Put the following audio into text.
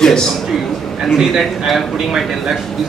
Yes. Come to you and say that I am putting my 10 lakhs rupees.